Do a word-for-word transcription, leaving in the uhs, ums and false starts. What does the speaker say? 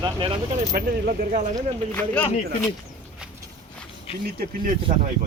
నేను అందుకని ఈ బండి ఇలా తిరగాలని నేను ఈ బండి పిన్ని పిన్ని పిన్ని ఇస్తే పిన్ని వచ్చి కథం అయిపోతుంది.